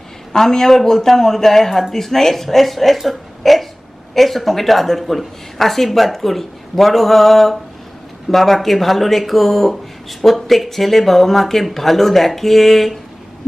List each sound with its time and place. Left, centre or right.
0.3 s a man's voice: centre